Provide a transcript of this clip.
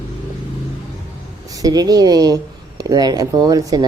Shirdi పోవలసిన.